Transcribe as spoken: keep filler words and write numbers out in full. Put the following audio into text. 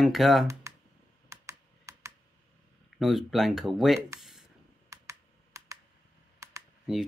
Blanker, noise blanker width, and you